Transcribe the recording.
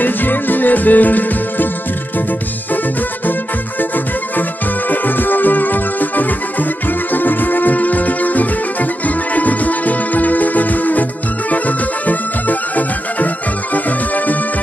Cennetim.